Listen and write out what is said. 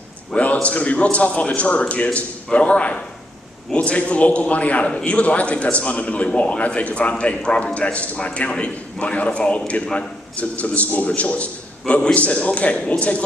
Well, it's going to be real tough on the charter kids, but all right, we'll take the local money out of it. Even though I think that's fundamentally wrong. I think if I'm paying property taxes to my county, money ought to follow the kid to the school of their choice. But we said, okay, we'll take